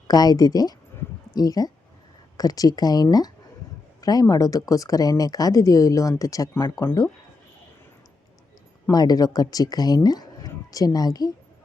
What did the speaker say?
ಕಾಯ್ದಿದೆ. ಈಗ ಕರ್ಜಿಕಾಯಿನ ಫ್ರೈ ಮಾಡೋದಕ್ಕೋಸ್ಕರ ಎಣ್ಣೆ ಕಾದಿದೆಯೋ ಇಲ್ಲೋ ಅಂತ ಚೆಕ್ ಮಾಡಿಕೊಂಡು ಮಾಡಿರೋ ಕರ್ಜಿಕಾಯಿನ ಚೆನ್ನಾಗಿ.